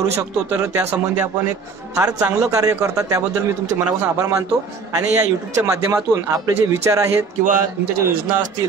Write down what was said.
करू शकतो. तर त्यासंबंधी आपण एक फार चांगलं कार्य करतात, त्याबद्दल मी तुमचे मनापासून आभार मानतो. आणि या यूट्यूबच्या माध्यमातून आपले जे विचार आहेत किंवा तुमच्या ज्या योजना असतील.